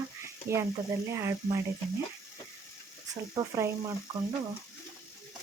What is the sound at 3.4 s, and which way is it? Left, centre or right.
Speech, centre.